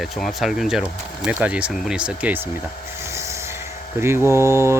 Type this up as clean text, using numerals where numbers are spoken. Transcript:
종합살균제로 몇 가지 성분이 섞여 있습니다. 그리고